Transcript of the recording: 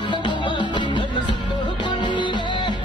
నన్ను చుట్టుకుంటివే.